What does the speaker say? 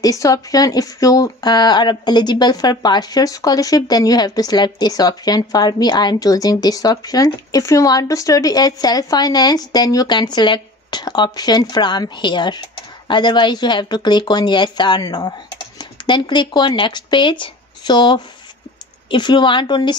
This option. If you are eligible for partial scholarship, then you have to select this option. For me, I am choosing this option. If you want to study as self-finance, then you can select option from here. Otherwise, you have to click on yes or no. Then click on next page. So if you want only